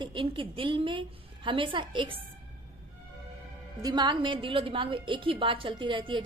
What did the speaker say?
इनके दिल में हमेशा एक दिमाग में, दिलो दिमाग में एक ही बात चलती रहती है।